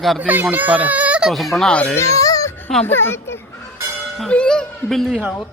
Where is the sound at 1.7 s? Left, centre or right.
Centre.